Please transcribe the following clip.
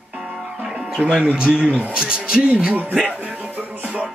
Remind me G Unit. G Unit.